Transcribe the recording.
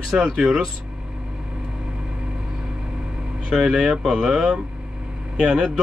Yükseltiyoruz. Şöyle yapalım. Yani.